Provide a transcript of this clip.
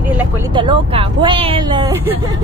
La escuelita loca, ¡juela!